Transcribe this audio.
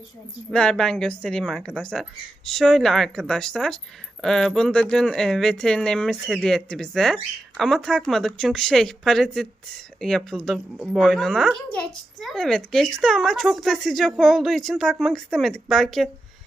Ver ben göstereyim arkadaşlar. Şöyle arkadaşlar. Bunu da dün veterinerimiz hediye etti bize. Ama takmadık çünkü parazit yapıldı boynuna. Ama bugün geçti. Evet geçti ama çok da sıcak olduğu için takmak istemedik. Belki.